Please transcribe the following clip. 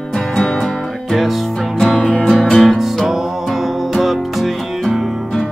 I guess from here it's all up to you.